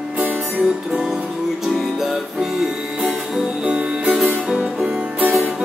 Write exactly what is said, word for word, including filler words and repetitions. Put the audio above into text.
E o trono de Davi.